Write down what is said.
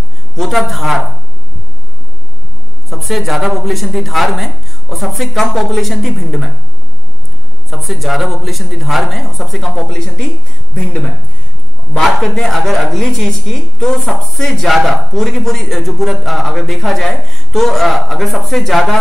वो था धार। सबसे ज्यादा पॉपुलेशन थी धार में और सबसे कम पॉपुलेशन थी भिंड में। सबसे ज्यादा पॉपुलेशन थी धार में और सबसे कम पॉपुलेशन थी भिंड में। बात करते हैं अगर अगली चीज की, तो सबसे ज्यादा पूरी की पूरी जो पूरा अगर देखा जाए तो अगर सबसे ज्यादा।